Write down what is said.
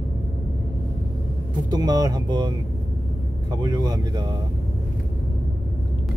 북동마을 한번 가보려고 합니다.